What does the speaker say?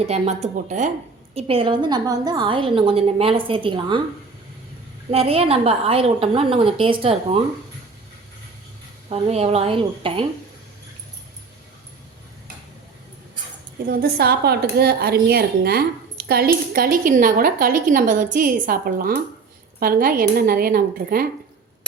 மத்து போட்டு இப்போ இதில் வந்து நம்ம வந்து ஆயில் இன்னும் கொஞ்சம் மேலே சேர்த்திக்கலாம். நிறைய நம்ம ஆயில் விட்டோம்னா இன்னும் கொஞ்சம் டேஸ்ட்டாக இருக்கும். பாருங்கள் எவ்வளோ ஆயில் விட்டேன். இது வந்து சாப்பாட்டுக்கு அருமையாக இருக்குங்க. களிக்குன்னா கூட களிக்கு நம்ம அதை வச்சு சாப்பிட்லாம். பாருங்கள் எண்ணெய் நிறைய நான் விட்ருக்கேன்.